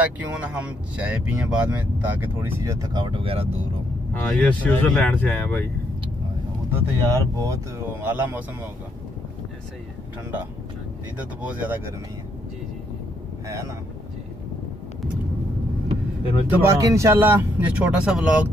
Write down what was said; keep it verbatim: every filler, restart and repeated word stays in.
क्यों ना हम चाय पिए बाद में, ताकि थोड़ी सी जो थकावट वगैरह दूर हो। हाँ, ये स्विट्जरलैंड से आए हैं भाई। उधर तो यार बहुत आला मौसम होगा। ऐसा ही है। ठंडा। इधर तो बहुत ज्यादा गर्मी है। जी जी जी है ना। जी। तो बाकी इंशाल्लाह ये छोटा सा व्लॉग।